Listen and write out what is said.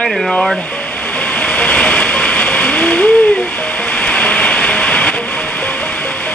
Raining hard.